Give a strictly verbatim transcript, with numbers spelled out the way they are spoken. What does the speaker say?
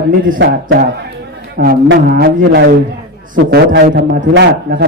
นิติศาสตร์จาก อ่ามหาวิทยาลัยสุโขทัยธรรมาธิราชนะครับ